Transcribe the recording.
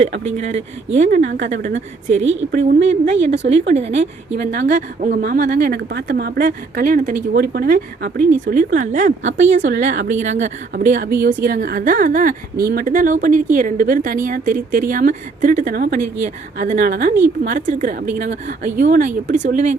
அப்படிங்கிறாரு. ஏங்க நான் கதை விடணும்? சரி இப்படி உண்மை இருந்தால் என்கிட்ட சொல்லியிருக்க வேண்டியதானே, இவன் தாங்க உங்கள் மாமா தாங்க எனக்கு பார்த்த மாப்பிள்ளை, கல்யாணத்தன்னைக்கு ஓடி போனவன் அப்படின்னு நீ சொல்லியிருக்கலாம்ல, அப்ப ஏன் சொல்லலை அப்படிங்கிறாங்க. அப்படியே அபி யோசிக்கிறாங்க. அதான் அதான் நீ மட்டும் தான் லவ் பண்ணியிருக்கிய, ரெண்டு பேரும் தனியாக தெரியாமல் திருட்டுத்தனமாக பண்ணியிருக்கிய, அதனால தான் நீ இப்போ மறைச்சிருக்கிற அப்படிங்கிறாங்க. ஐயோ நான் எப்படி சொல்லுவேன்?